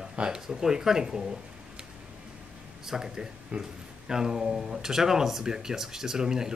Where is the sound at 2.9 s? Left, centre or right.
Centre.